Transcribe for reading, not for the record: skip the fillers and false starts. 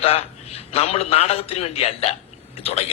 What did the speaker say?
നമ്മൾ നാടകത്തിന് വേണ്ടിയല്ല ഇത് തുടങ്ങിയത്.